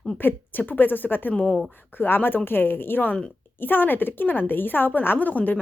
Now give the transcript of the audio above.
제프 베조스 같은 뭐 그 아마존 개 이런 이상한 애들이 끼면 안 돼. 이 사업은 아무도 건들면.